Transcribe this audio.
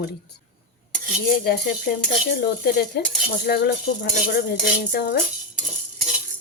মরিচ দিয়ে গ্যাসের ফ্লেমটাকে লোতে রেখে মশলাগুলো খুব ভালো করে ভেজে নিতে হবে।